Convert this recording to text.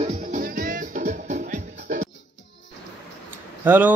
Hello.